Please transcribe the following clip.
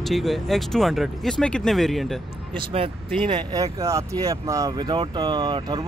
ठीक है, X200, इसमें कितने वेरिएंट है? इसमें तीन है, एक आती है अपना विदाउट टर्बो।